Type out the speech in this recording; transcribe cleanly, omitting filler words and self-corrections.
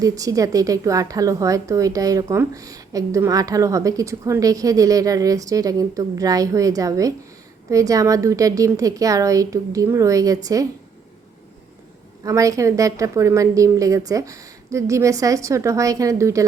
দিচ্ছি যাতে এটা একটু আঠালো হয়। তো এটা এরকম একদম আঠালো হবে। কিছুক্ষণ রেখে দিলে এটা রেস্টে এটা কিন্তু ড্রাই হয়ে যাবে। তো এই যে আমার দুইটা ডিম থেকে আরও এইটুক ডিম রয়ে গেছে। আমার এখানে 1.5টা পরিমাণ ডিম লেগেছে। যদি ডিমের সাইজ ছোট হয় এখানে দুইটা।